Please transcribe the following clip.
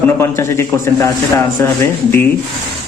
49-এ যে কোশ্চেনটা আছে, তার আনসার হবে ডি।